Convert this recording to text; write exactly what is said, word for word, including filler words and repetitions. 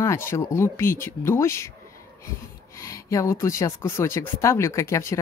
Начал лупить дождь. Я вот тут сейчас кусочек вставлю, как я вчера.